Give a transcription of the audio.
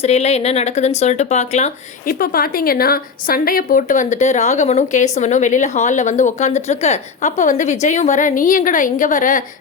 சீரியலில் என்ன நடக்குதுன்னு சொல்லிட்டு பார்க்கலாம். இப்போ பார்த்தீங்கன்னா சண்டையை போட்டு வந்துட்டு ராகவனும் கேசவனும் வெளியில் ஹாலில் வந்து உட்காந்துட்டு இருக்க. அப்போ வந்து விஜயும் வர, நீ எங்கடா இங்கே வர?